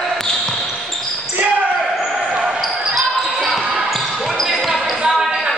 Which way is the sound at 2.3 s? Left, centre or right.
Centre.